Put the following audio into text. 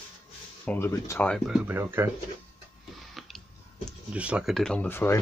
One's a bit tight, but it'll be okay. Just like I did on the frame.